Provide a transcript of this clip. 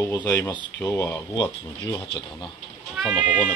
ございます。今日は5月の18だったかな。朝の保護猫。